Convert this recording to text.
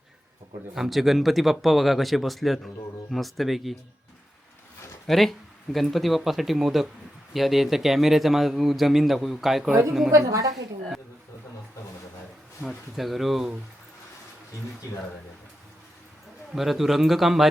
आमचे गणपती बाप्पा बघा कसे बसलेत मस्तपैकी. अरे, गणपती बाप्पासाठी मोदक. या द्यायचा कॅमेऱ्याचा माझा जमीन दाखवू काय कळत नाही मला. मातीचा घर हो. बरं, तू रंगकाम भारी.